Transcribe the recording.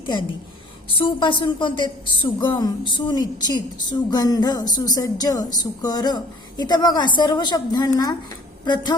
इत्यादी. सुपासून कोणते? सुगम, सुनिश्चित, सुगंध, सुसज्ज, सुकर. इथं बघा, सर्व शब्दांना प्रथम.